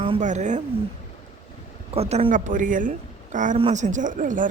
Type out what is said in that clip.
சாம்பார், கொத்தரங்காய் பொரியல், காரமாக செஞ்சால் நல்லா.